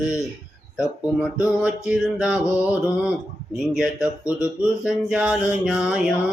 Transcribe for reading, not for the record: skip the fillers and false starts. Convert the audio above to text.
தப்பு மட்டும் வச்சிருந்தா போதும், நீங்க தப்பு தப்பு செஞ்சாலும் நியாயம்.